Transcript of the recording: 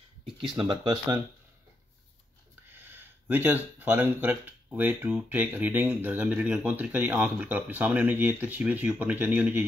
21 number question, which is following correct way to take reading? दर्जा में reading का कौन तरीका जी? आंख बिल्कुल अपने सामने होनी चाहिए, तिरछी मिर्ची ऊपर नीचे नहीं होनी चाहिए।